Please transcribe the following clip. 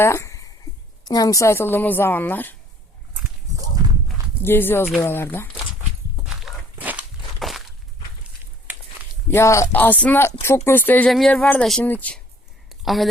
Yani müsait olduğumuz zamanlar geziyoruz buralarda. Ya aslında çok göstereceğim yer var da şimdi.